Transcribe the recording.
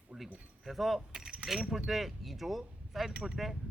올리고. 그래서 메인 폴대 2조, 사이드 폴대.